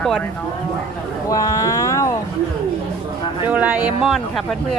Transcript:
คน ว้าว โดราเอมอนค่ะเพื่